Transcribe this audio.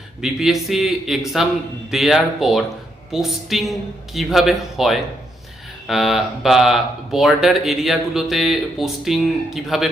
BPSC exam দেওয়ার পর posting কিভাবে হয় বা বর্ডার এরিয়াগুলোতে পোস্টিং কিভাবে।